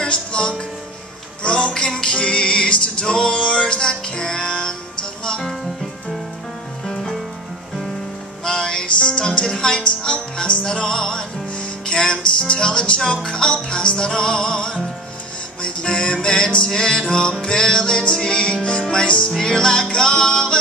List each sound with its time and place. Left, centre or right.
0.0 s music: left
8.5 s music: centre
8.8 s speech: left
10.6 s music: centre